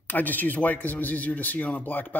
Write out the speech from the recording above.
I just used white because it was easier to see on a black background.